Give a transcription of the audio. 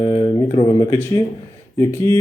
Мікровимикачі, які